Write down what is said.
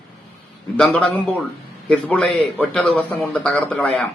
യുദ്ധം തുടങ്ങുമ്പോൾ ഹിസ്ബുള്ളയെ ഒറ്റ ദിവസം കൊണ്ട് തകർത്ത് കളയാം.